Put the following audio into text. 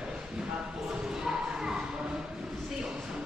Sea.